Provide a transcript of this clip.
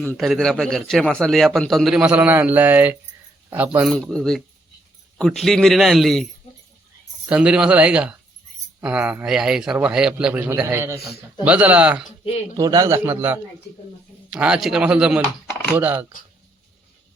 तरी तरी आपल्या घरचे मसाले, आपण तंदुरी मसाला नाही आणलाय, आपण कुठली मिरी नाही आणली. तंदुरी मसाला आहे का? हा, आहे आहे, सर्व आहे आपल्या फ्रीजमध्ये आहे. बस झाला, तो टाक झाकणातला. हा, चिकन मसाला जमल, तो टाक.